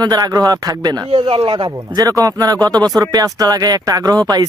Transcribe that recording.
আপনাদের আগ্রহ আর থাকবে না। পেঁয়াজ আর লাগাবো না। যেরকম আপনারা গত বছর পেঁয়াজটা লাগায় একটা আগ্রহ পাইছেন।